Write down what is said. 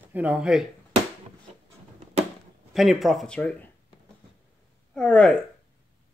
You know, hey, penny profits, right? All right.